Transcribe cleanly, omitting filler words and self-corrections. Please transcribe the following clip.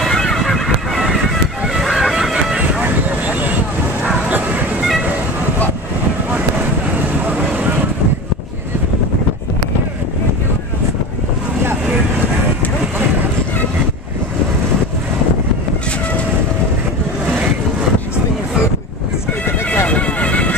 Scared the heck out of me.